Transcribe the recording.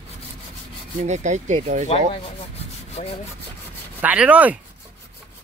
Nhưng cái cây chết rồi. Quay em. Tại đây rồi.